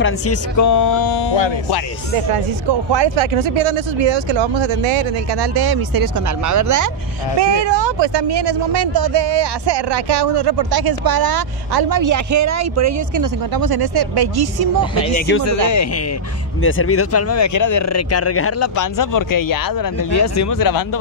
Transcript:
Francisco Juárez. De Francisco Juárez, para que no se pierdan esos videos que lo vamos a tener en el canal de Misterios con Alma, ¿verdad? Pero pues también es momento de hacer acá unos reportajes para Alma Viajera y por ello es que nos encontramos en este bellísimo, bellísimo lugar. De servidos para Alma Viajera, de recargar la panza, porque ya durante el día estuvimos grabando.